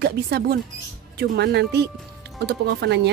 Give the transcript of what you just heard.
Bisa Bun. Cuman nanti untuk pengovenannya